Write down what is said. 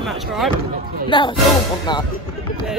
Match, right? No, I don't want that.